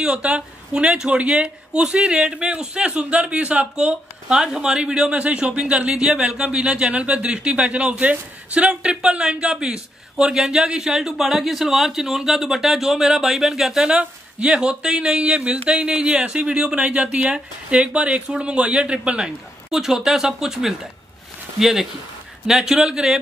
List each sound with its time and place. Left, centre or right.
0.0 s a woman's voice: centre